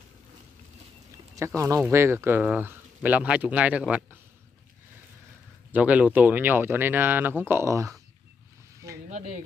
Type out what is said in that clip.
Chắc nó cũng về cỡ 15-20 ngày đó các bạn. Do cái lỗ tổ nó nhỏ cho nên nó không có.